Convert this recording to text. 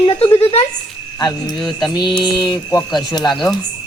નતું કીધું તને? આ તમે કોક કરશો લાગે હો.